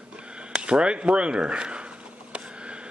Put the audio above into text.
Frank Bruner.